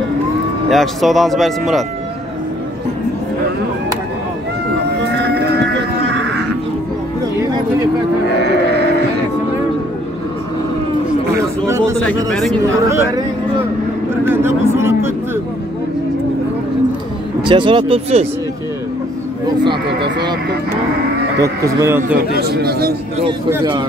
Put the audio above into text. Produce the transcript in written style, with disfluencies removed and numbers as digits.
Yaxshi savdongiz bersin Murod. Necha so'rab turibsiz? 94 so'rab turibman. 9 million 400. 9,5.